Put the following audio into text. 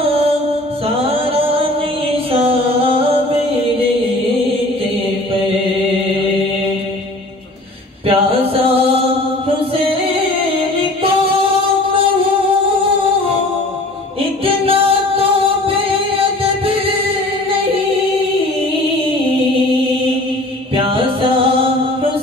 सारा निसाब रेत पर। प्यासा हुसैन को कहूँ इतना तो बेअदब नहीं, प्यासा।